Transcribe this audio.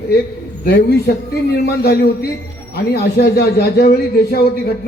एक दैवी शक्ती निर्माण झाली होती आणि अशा ज्या ज्या ज्यावेळी देशावरती घटना.